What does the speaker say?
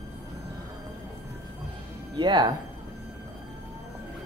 Yeah.